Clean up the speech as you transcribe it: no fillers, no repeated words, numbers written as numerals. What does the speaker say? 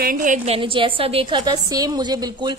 है, मैंने जैसा देखा था सेम मुझे बिल्कुल।